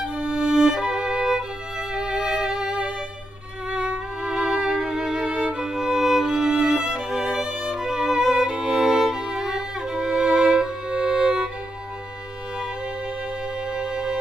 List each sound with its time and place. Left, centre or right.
0.0 s music: right
5.6 s violin: centre
6.7 s music: centre
7.4 s music: centre
13.7 s music: right